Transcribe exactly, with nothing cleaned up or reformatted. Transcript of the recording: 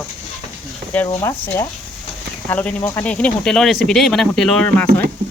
এতিয়া ৰৌ মাছ এয়া হালধি নিমখ সানি, এইখিনি হোটেলৰ ৰেচিপি দেই, মানে হোটেলৰ মাছ হয়।